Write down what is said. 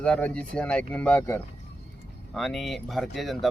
रणजितसिंह नाईक निंबाळकर आणि भारतीय जनता.